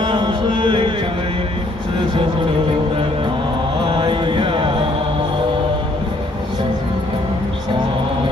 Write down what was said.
水是手中的太阳。